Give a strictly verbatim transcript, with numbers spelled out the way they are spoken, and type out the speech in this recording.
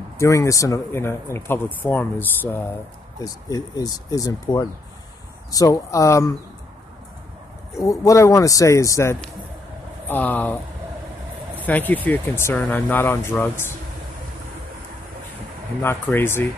Doing this in a, in a, in a public forum is, uh, is, is, is important. So um, what I want to say is that uh, thank you for your concern. I'm not on drugs. I'm not crazy.